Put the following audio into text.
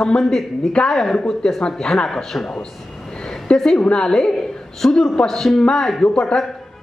सम्बन्धित निकायहरूको त्यसमा ध्यान आकर्षण होस्। त्यसै हुनाले सुदूरपश्चिममा यो पटक।